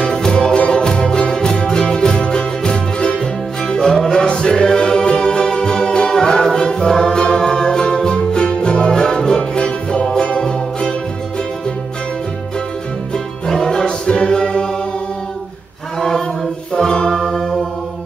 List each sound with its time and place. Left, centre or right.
0.0 s music: centre
13.1 s music: centre
16.0 s a capella: centre
16.7 s music: centre